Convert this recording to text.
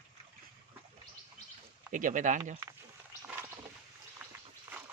เอ็กอย่าไปตานเดี๋ยว